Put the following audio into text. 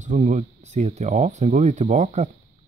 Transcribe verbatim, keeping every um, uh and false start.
Så går C till A. Sen går vi tillbaka.